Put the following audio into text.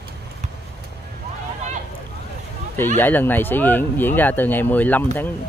Thì giải lần này sẽ diễn ra từ ngày 15 tháng.